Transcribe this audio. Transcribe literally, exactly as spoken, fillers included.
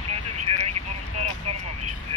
Edilmiş. Herhangi bir olumsuzluğa rastlanmamış.